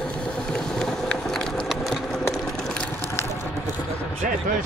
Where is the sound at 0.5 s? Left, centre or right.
Centre.